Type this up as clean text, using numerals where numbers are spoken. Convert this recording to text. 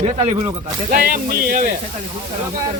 42 ગુનો કાકા. એમ નહીં હવે. 43, 47.